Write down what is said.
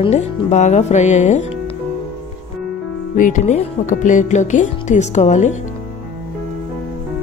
బాగా ఫ్రై అయ్యాయి. వీటిని ఒక ప్లేట్లోకి తీసుకోవాలి.